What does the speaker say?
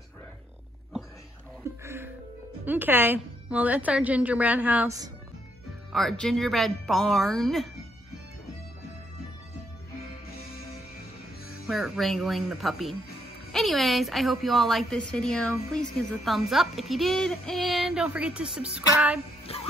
Okay, well that's our gingerbread house, our gingerbread barn. We're wrangling the puppy. Anyways, I hope you all liked this video. Please give us a thumbs up if you did, and don't forget to subscribe.